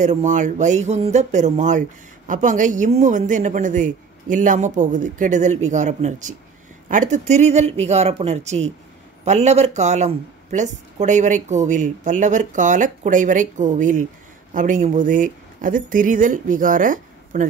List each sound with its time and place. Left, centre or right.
0.0 s speech: right